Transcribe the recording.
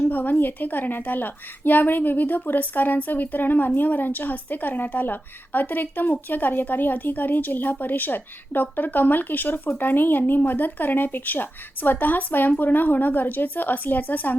भवन येथे करण्यात आलं. यावेळी विविध पुरस्कारांचं वितरण मान्यवरांच्या हस्ते करण्यात आलं. अतिरिक्त मुख्य कार्यकारी अधिकारी, जिल्हा परिषद, डॉक्टर कमल किशोर फुटाणे यांनी मदत करण्यापेक्षा स्वतः स्वयंपूर्ण होणं गरजेचं असल्याचं सांगत.